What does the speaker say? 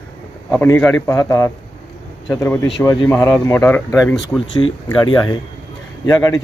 आपण ही गाडी पाहत आहात, छत्रपती शिवाजी महाराज मोटार ड्रायव्हिंग स्कूलची गाडी आहे. या गाडीची.